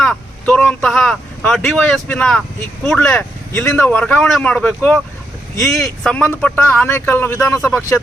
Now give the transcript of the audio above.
ತೋರುವಂತಹ DYSPನ ಈ ಕೂಡಲೇ ಇಲ್ಲಿಂದ ವರ್ಗಾವಣೆ ಮಾಡಬೇಕು. ಈ ಸಂಬಂಧಪಟ್ಟ ಆನೇಕಲ್ನ ವಿಧಾನಸಭಾ ಕ್ಷೇತ್ರ.